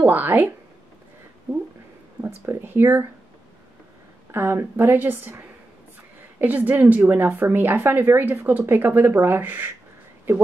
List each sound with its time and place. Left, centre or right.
0.0 s a woman's voice: right
2.2 s a woman's voice: right
4.3 s a woman's voice: right
6.4 s a woman's voice: right